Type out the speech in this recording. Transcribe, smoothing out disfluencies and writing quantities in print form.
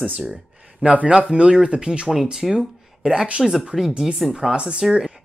Now, if you're not familiar with the P22, it actually is a pretty decent processor.